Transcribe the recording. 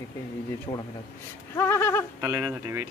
ये छोड़ा मेरा। तले ना सटे वेट।